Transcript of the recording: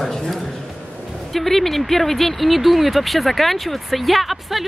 Тем временем первый день и не думает вообще заканчиваться. Я абсолютно